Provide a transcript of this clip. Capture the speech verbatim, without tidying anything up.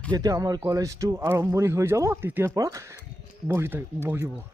যেতিয়া আমাৰ কলেজটো আৰম্ভণি হৈ যাব, তেতিয়াৰ পৰা বহি থাকি বহিব।